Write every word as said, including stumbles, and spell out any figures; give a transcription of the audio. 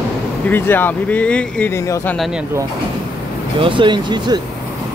P P 字啊，P P 一一零六三单电桌，由四零七次。